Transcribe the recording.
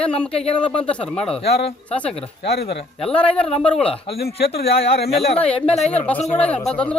ನಮ್ಮ ಕೈಗೆ ಏನದಪ್ಪ ಅಂತ ಸರ್ ಮಾಡೋದು. ಯಾರು? ಶಾಸಕರು. ಯಾರಿದ್ದಾರೆ? ಎಲ್ಲಾರ ಇದಾರೆ ನಂಬರ್ಗಳು. ಅಲ್ಲಿ ನಿಮ್ಮ ಕ್ಷೇತ್ರದ ಯಾರು MLA? ಎಲ್ಲ MLA ಇದಾರೆ, ಬಸನಗೌಡ ಇದಾರೆ.